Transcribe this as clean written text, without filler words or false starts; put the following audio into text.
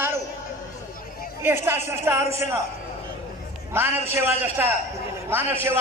यस्ता संस्थाहरूसँग मानव सेवा जस्ता मानव सेवा।